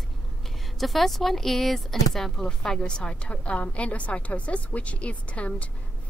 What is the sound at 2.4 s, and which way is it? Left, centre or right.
A woman's voice, centre.